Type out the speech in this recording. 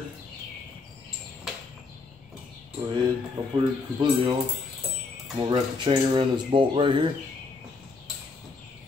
Go ahead, I'll put it completely on. I'm gonna wrap the chain around this bolt right here.